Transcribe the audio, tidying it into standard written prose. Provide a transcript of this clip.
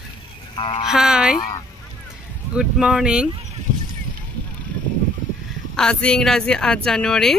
Hi, good morning. আজি ইংৰাজী 8 জানুৱাৰী।